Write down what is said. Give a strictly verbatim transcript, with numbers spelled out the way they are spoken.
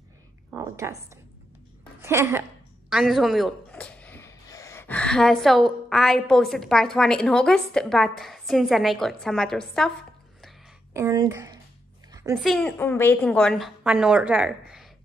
I'll just unzoom you. Uh, so I posted part one in August, but since then I got some other stuff, and I'm still waiting on one order.